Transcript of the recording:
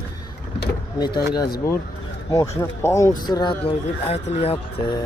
Metan gaz bor. Mashina полностью родной deb aytilyapti.